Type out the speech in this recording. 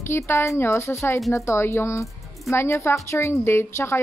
Kita nyo sa side na to yung manufacturing date tsaka.